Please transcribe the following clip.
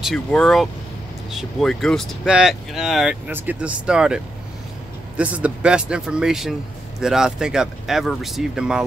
YouTube world? It's your boy Ghosty back. Alright, let's get this started. This is the best information that I think I've ever received in my